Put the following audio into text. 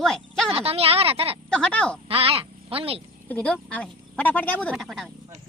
હોય ચાલો. હા, તમે આવો રા તરત. તો હટાવો. હા, આયા. ફોન મેલ. શું કીધું? આવે. ફટાફટ કે બધું. ફટાફટ આવે.